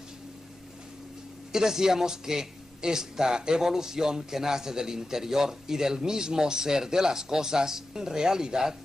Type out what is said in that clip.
Y decíamos que esta evolución que nace del interior y del mismo ser de las cosas, en realidad.